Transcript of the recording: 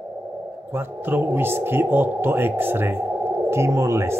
4 Whisky 8 X-Ray, Timor-Leste.